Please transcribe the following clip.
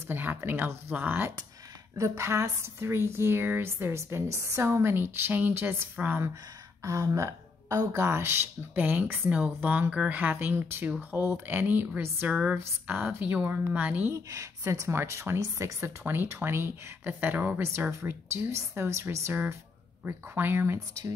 Been happening a lot the past 3 years. There's been so many changes from, oh gosh, banks no longer having to hold any reserves of your money. Since March 26th of 2020, the Federal Reserve reduced those reserve requirements to